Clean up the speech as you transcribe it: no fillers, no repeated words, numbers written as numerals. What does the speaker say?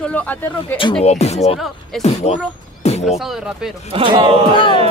Yo lo aterro que este que solo es un burro disfrazado de rapero.